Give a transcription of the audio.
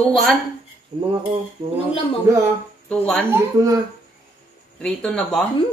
2-1? Lamang ako. Anong lamang? Hindi ah. 2-1? Dito na. 3-2 na ba?